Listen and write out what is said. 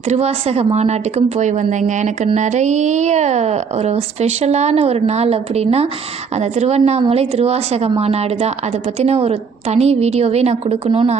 திருவாசக மாநாட்டுக்கும் போய் வந்தேங்க. எனக்கு நிறைய ஒரு ஸ்பெஷலான ஒரு நாள் அப்படின்னா அந்த திருவண்ணாமலை திருவாசக மாநாடு தான். அதை பற்றின ஒரு தனி வீடியோவே நான் கொடுக்கணுன்னு.